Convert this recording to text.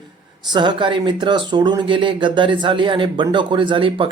सहकारी मित्र सोडून गेले, गद्दारी झाली आणि बंडखोरी झाली.